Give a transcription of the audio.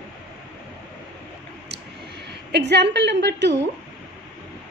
Example number 2.